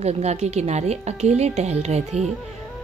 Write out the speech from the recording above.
गंगा के किनारे अकेले टहल रहे थे।